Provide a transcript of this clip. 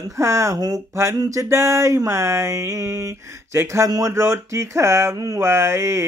5-6 พันจะได้ไหม จ่ายค่างวดรถที่ค้างไว้